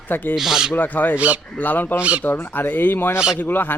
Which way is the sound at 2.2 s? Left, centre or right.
Left.